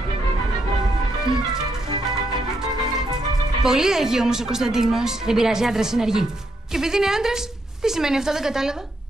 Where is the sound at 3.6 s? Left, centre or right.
Centre.